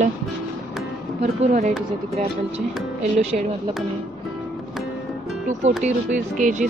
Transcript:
भरपूर व्हरायटीज आहे तिकडे ॲपलचे. येल्लो शेडमधलं पण आहे. 240 rupees kg.